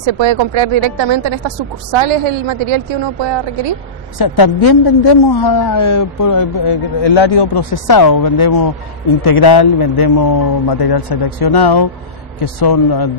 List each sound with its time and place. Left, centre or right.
0.0 s a woman's voice: right
4.2 s a woman's voice: left
7.7 s a woman's voice: left